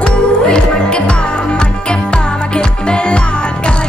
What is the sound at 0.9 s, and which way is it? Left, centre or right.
Music, left.